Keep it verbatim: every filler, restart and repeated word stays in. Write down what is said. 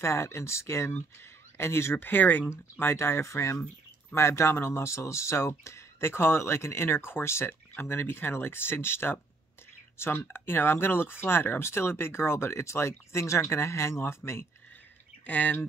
Fat and skin, and he's repairing my diaphragm, my abdominal muscles. So they call it like an inner corset. I'm gonna be kinda like cinched up. So I'm, you know, I'm gonna look flatter. I'm still a big girl, but it's like things aren't gonna hang off me. And